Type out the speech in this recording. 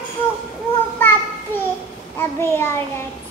Papi.